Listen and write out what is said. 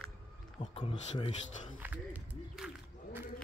Okolo sve isto.